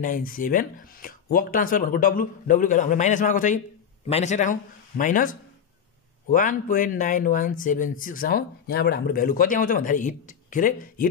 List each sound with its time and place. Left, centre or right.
0.0 s speech: left